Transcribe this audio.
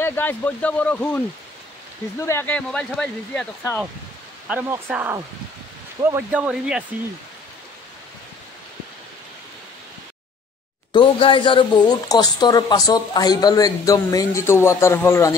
গাইছ, বৈদ্য বৰষুণ, ভিজলো বেয়াকে, মোবাইল চবাইল ভিজি। সিহঁতক চাওঁ আৰু মোক চাওঁ, অ বৈদ্য পৰিবি আছিল। তো গাইজ, আৰু বহুত কষ্টৰ পাছত আহি পালো একদম মেইন যিটো ৱাটাৰফল ৰাণী।